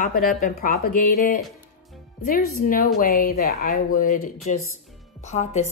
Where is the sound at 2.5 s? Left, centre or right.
Left.